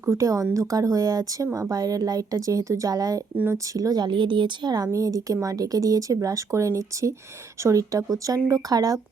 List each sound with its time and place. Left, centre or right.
0.0 s speech: right
0.5 s speech: right
4.0 s speech: right
4.9 s speech: right